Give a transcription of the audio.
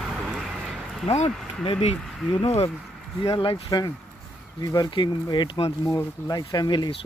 Not maybe, we are like friend. We working 8 months more like family.